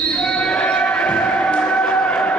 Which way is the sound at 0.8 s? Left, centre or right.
Left.